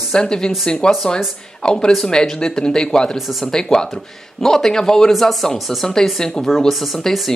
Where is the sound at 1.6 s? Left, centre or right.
Left.